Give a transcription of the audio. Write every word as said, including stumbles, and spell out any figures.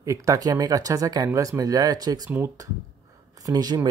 एक ताकि हमें एक अच्छा सा कैनवास मिल जाए, अच्छे एक स्मूथ फिनिशिंग।